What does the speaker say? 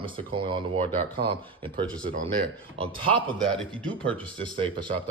mrcoleonnoir.com and purchase it on there. On top of that, if you do purchase this safe at